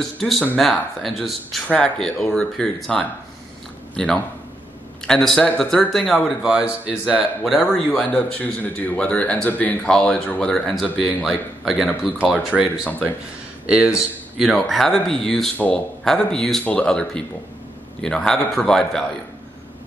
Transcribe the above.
Do some math and just track it over a period of time, you know? And the third thing I would advise is that whatever you end up choosing to do, whether it ends up being college or whether it ends up being, like, again, a blue collar trade or something, is, you know, have it be useful to other people, you know, have it provide value.